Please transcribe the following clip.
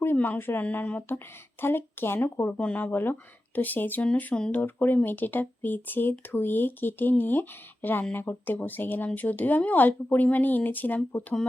মাংস রান্নার মতন, তাহলে কেন করব না বলো? তো সেই জন্য সুন্দর করে মেটেটা বেছে ধুয়ে কেটে নিয়ে রান্না করতে বসে গেলাম। যদিও আমি অল্প পরিমাণে এনেছিলাম প্রথম।